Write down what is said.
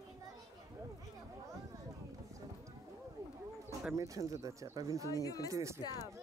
I made friends with that chap. I've been filming him continuously.